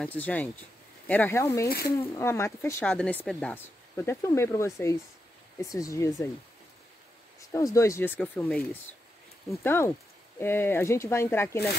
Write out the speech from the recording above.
Antes, gente, era realmente uma mata fechada nesse pedaço. Eu até filmei pra vocês esses dias aí. Estão os 2 dias que eu filmei isso. Então, a gente vai entrar aqui nessa